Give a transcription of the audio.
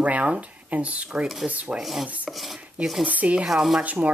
Round and scrape this way, and you can see how much more